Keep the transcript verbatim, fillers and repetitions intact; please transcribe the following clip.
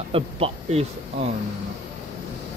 一百一十二年了。